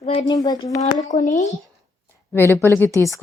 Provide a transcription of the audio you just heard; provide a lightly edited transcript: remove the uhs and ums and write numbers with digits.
వారిని బతిమాలుకొని వెలుపలికి తీసుకు.